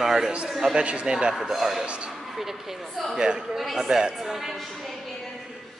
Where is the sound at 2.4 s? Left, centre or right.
Centre.